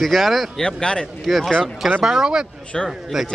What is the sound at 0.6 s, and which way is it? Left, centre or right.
Speech, centre.